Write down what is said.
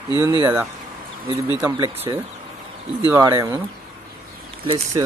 ఇది ఉంది కదా, ఇది బి కాంప్లెక్స్, ఇది వాడాము. ప్లస్.